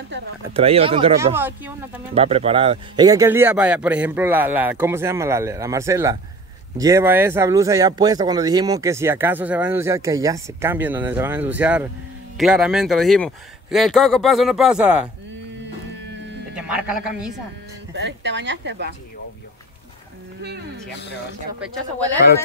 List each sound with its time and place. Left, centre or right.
0.5 s speech: centre
2.1 s speech: centre
16.5 s a man's voice: centre
17.9 s speech: right
20.4 s speech: right